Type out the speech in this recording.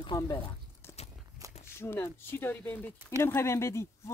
می‌خوام برم. جونم چی داری بهم بدی؟ اینو می‌خوای بهم بدی؟